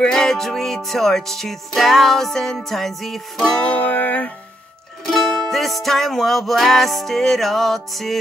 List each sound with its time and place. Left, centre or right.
0.0 s music: centre
3.6 s music: left
5.0 s music: centre